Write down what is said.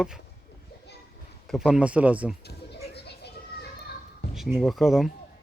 Kapanması lazım. Şimdi bakalım.